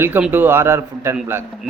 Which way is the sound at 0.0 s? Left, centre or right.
Centre.